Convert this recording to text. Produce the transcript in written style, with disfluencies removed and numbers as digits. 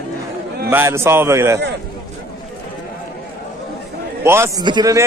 Mayli, sog' bo'linglar. Boy, siznikini.